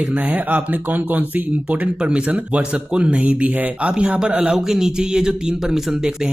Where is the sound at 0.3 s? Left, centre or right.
Right.